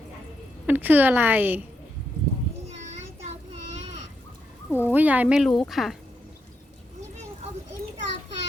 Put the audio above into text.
มันคืออะไร โอ้ยายไม่รู้ค่ะ นี่เป็นอมอิมจอแพ